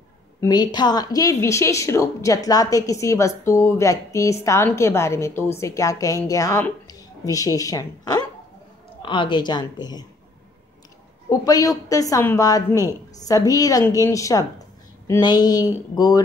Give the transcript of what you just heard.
मीठा, ये विशेष रूप जतलाते किसी वस्तु, व्यक्ति, स्थान के बारे में, तो उसे क्या कहेंगे हम? विशेषण। हाँ, आगे जानते हैं। उपयुक्त संवाद में सभी रंगीन शब्द नई, गोरा।